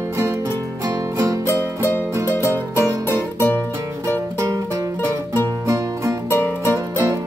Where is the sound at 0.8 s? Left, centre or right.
Right.